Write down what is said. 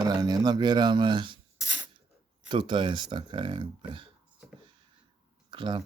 Generalnie nabieramy. Tutaj jest taka jakby klapa.